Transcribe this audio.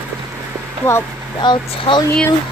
Well, I'll tell you.